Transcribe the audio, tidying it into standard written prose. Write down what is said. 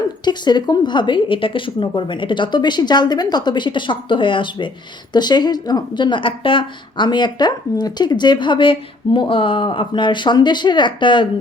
ঠিক সেরকমভাবেই এটাকে শুকনো করবেন। এটা যত বেশি জাল দেবেন তত বেশি এটা শক্ত হয়ে আসবে। তো সেই জন্য আমি একটা ঠিক যেভাবে আপনার সন্দেশের একটা।